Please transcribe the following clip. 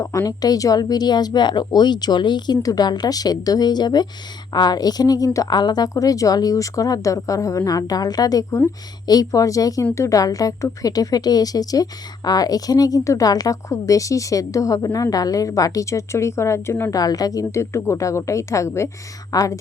অনেকটাই জল বেরিয়ে আসবে আর ওই জলেই কিন্তু ডালটা সেদ্ধ হয়ে যাবে। আর এখানে কিন্তু আলাদা করে জল ইউজ করার দরকার হবে না। আর ডালটা দেখুন, এই পর্যায়ে কিন্তু ডালটা একটু ফেটে ফেটে এসেছে। আর এখানে কিন্তু ডালটা খুব বেশি সেদ্ধ হবে না। ডালের বাটি চচ্চড়ি করার জন্য ডালটা কিন্তু একটু গোটা গোটাই থাকবে। আর